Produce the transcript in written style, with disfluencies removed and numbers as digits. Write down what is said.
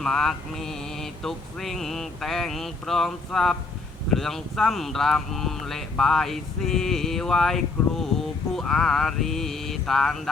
มากมีทุกสิ่งแต่งพร้อมสรรพ เครื่องสำรับและบายศรีไหว้ครูผู้อารี ท่าน